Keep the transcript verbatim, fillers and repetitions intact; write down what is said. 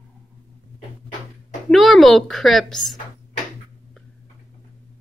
Normal Crips.